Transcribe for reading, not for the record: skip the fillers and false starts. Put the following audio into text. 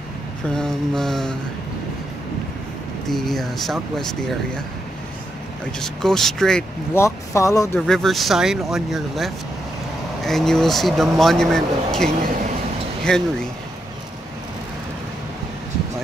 From the southwest area. I just go straight, walk, follow the river sign on your left, and you will see the monument of King Henry.